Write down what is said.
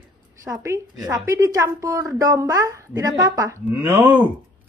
Sapi? Yeah. Sapi dicampur domba tidak apa-apa? No.